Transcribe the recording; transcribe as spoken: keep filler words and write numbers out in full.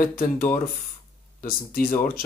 Uetendorf, das sind diese Ortschaften.